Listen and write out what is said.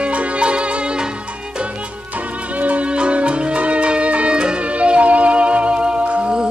Ku